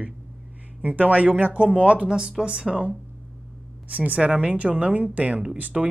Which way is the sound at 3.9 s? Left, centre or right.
Right.